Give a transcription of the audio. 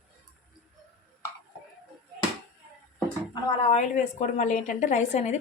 మనం అలా ఆయిల్ వేసుకోవడం వల్ల ఏంటంటే రైస్ అనేది